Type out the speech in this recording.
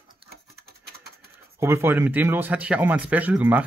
Rubbelfreude mit dem los. Hatte ich ja auch mal ein Special gemacht.